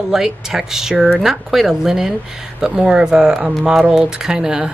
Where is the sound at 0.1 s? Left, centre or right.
Centre.